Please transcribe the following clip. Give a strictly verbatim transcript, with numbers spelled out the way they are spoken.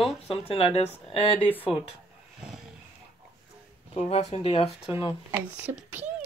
Something like this, healthy food to have in the afternoon.